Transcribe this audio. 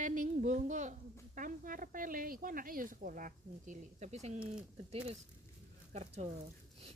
Ning mbuh engko tahun ngarep le, iku anake ya sekolah sing cilik, tapi sing gede wis kerja.